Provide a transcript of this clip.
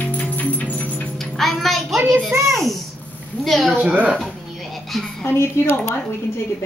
I might give you this. What do you say? No, I'm not giving you it. Honey, if you don't want it, we can take it back.